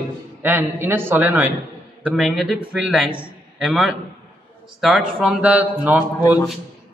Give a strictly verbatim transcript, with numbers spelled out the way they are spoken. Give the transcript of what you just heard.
And in a solenoid, the magnetic field lines emerge starts from the north pole.